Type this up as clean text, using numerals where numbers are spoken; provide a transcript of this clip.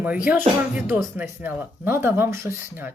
Я ж вам відос не сняла. Надо вам щось снять.